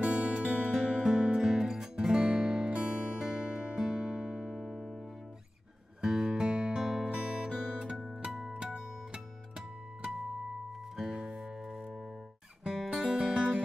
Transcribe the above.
(no speech)